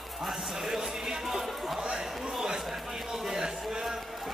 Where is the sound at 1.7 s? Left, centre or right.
Centre.